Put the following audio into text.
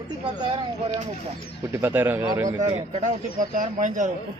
குட்டி 10,000 குறையாம விற்போம். குட்டி 10,000 குறையாம விற்பீங்க. கிடா குட்டி 10,000 15,000.